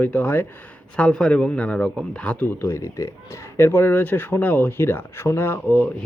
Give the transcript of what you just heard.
হয় সালফার এবং নানা রকম ধাতু তৈরিতে। এরপরে রয়েছে সোনা ও হীরা। সোনা ও